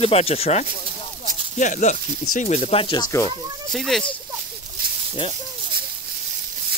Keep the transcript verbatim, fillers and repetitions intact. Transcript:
The badger track. Yeah, look, you can see where the badgers go. See this? Yeah.